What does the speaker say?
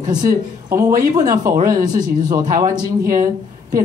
可是我们唯一不能否认的事情是说，台湾今天变。